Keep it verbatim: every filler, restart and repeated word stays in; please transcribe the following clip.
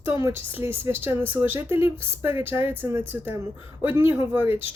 В тому числі священнослужителів, сперечаються на цю тему. Одні говорять,